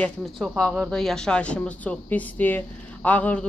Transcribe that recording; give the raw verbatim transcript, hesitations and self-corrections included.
Vəziyyətimiz çox ağırdır, yaşayışımız çox pisdir, ağır.